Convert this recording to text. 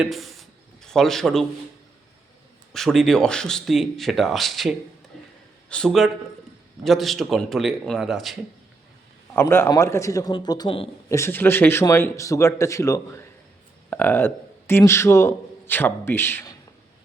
ফলস্বরূপ শরীরে অস্বস্তি সেটা আসছে। সুগার যথেষ্ট কন্ট্রোলে ওনার আছে। আমার কাছে যখন প্রথম এসেছিলো সেই সময় সুগারটা ছিল 326।